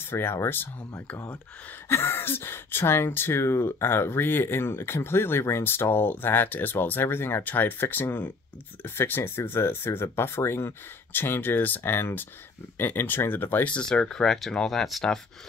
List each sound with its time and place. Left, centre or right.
0.0 s speech: left
1.9 s speech: left
13.7 s speech: centre